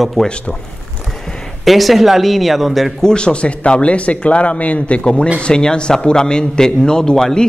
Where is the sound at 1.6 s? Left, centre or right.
Centre.